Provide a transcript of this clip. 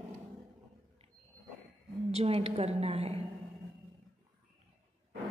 Joint करना है।